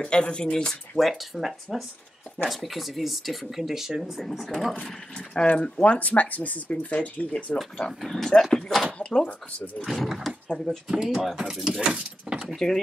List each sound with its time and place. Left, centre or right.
0.0 s speech: left
0.9 s speech: centre
4.8 s speech: centre
5.5 s speech: left
8.0 s speech: centre
8.9 s speech: left
9.8 s speech: centre
11.0 s speech: centre
12.5 s speech: centre